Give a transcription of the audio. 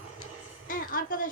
Arkadaşlar.